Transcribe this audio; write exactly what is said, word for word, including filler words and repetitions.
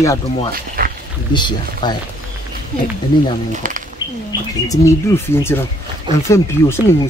Yɛ adom a yɛbɛhyia. Bye. Ɛne Nyame nkɔ. Okay, nti meduru fie nti no, ɛmfa mpie o sɛ mehu.